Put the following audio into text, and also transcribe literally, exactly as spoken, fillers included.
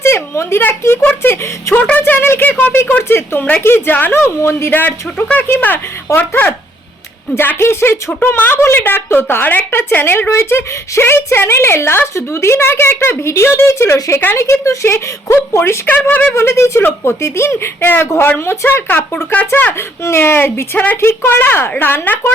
মন্দিরা কি করছে? ছোট চ্যানেলকে কপি করছে। তোমরা কি জানো মন্দিরার ছোট কাকিমা, অর্থাৎ যাকে সে ছোট মা বলে ডাকতো, তার একটা চ্যানেল রয়েছে। সেই চ্যানেলে লাস্ট দুদিন আগে একটা ভিডিও দিয়েছিল, সেখানে কিন্তু সে খুব পরিষ্কারভাবে বলে দিয়েছিল প্রতিদিন ঘর মোছা, কাপড় কাচা, বিছানা ঠিক করা, রান্না করা।